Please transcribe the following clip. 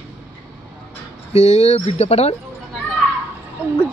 ఏ బిడ్డ పడవాడు.